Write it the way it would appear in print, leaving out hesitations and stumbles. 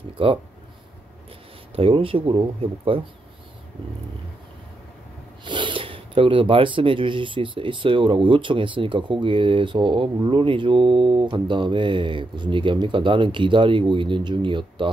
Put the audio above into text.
그러니까 자, 이런 식으로 해볼까요? 자, 그래서 말씀해 주실 수 있어요? 라고 요청했으니까 거기에서 물론이죠 한 다음에 무슨 얘기합니까? 나는 기다리고 있는 중이었다.